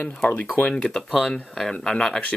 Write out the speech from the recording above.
Harley Quinn, get the pun. I'm not actually